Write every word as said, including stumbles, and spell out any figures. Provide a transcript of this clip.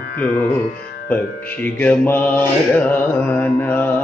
పక్షిగా మారానా.